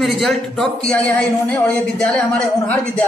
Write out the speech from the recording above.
Result top किया गया है इन्होंने, और ये विद्यालय हमारे होनहार विद्यालय।